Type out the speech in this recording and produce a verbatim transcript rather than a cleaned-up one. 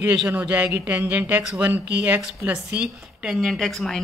Integration हो जाएगी tangent x one की x plus c tangent x minus.